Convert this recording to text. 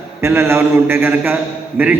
పిల్లలు ఎవరు ఉంటే కనుక మెరిట్.